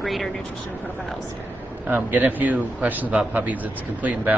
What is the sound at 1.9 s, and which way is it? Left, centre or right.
A man's voice, right.